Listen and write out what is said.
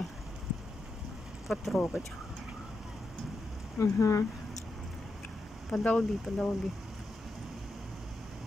Потрогать. Угу. Подолби, подолби.